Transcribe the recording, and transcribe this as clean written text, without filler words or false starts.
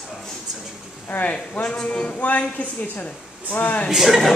Century Japan. All right, one, one kissing each other. One.